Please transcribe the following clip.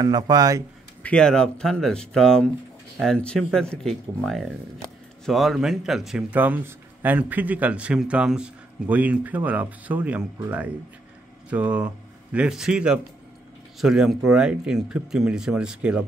না পায়, fear of thunderstorm and sympathetic mind. So all mental symptoms and physical symptoms go in favor of sodium chloride. So let's see the sodium chloride in 50 millesimal scale of.